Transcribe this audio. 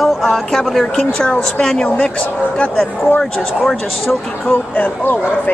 Cavalier King Charles Spaniel mix. Got that gorgeous, gorgeous silky coat, and oh, what a face.